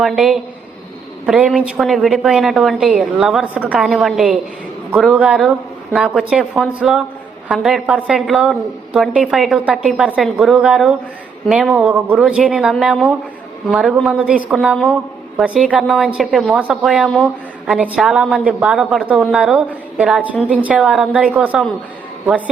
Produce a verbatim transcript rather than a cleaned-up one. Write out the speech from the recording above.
కానివ్వండి, ప్రేమించుకుని విడిపోయినటువంటి లవర్స్కు కానివ్వండి, గురువుగారు నాకు వచ్చే ఫోన్స్లో హండ్రెడ్ పర్సెంట్లో twenty five to thirty percent గురువుగారు మేము ఒక గురూజీని నమ్మాము, మరుగు మందు తీసుకున్నాము, వశీకరణం అని చెప్పి మోసపోయాము అని చాలామంది బాధపడుతూ ఉన్నారు. ఇలా చింతించే వారందరి కోసం వశీ.